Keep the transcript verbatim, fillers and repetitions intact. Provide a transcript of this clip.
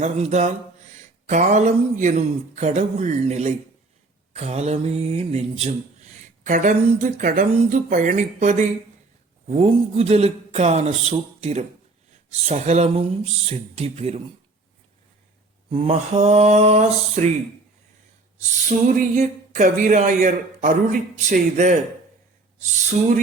உணர்ந்தால் காலம் எனும் கடவுள் நிலை, காலமே நெஞ்சம் கடந்து கடந்து பயணிப்பதே ஓங்குதலுக்கான சூத்திரம். சகலமும் சித்தி பெறும். மகாஸ்ரீ சூரிய கவிராயர் அருளிச் செய்த சூரிய.